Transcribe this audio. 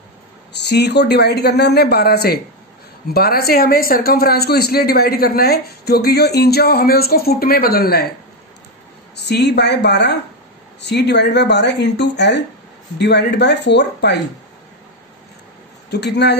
सी को डिवाइड करना है हमने 12 से। 12 से हमें सरकमफ्रेंस को इसलिए डिवाइड करना है क्योंकि जो इंच है हमें उसको फुट में बदलना है। C by 12, C divided by 12 into L divided by 4 pi, तो कितना आ